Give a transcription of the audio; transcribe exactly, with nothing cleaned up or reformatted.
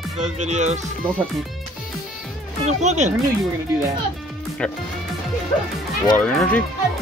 Those videos. Don't touch me. I'm just looking. I knew you were gonna do that. Here. Water energy.